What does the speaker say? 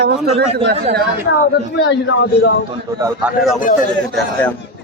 Total হাটের অবস্থা যদি দেখায় আমি।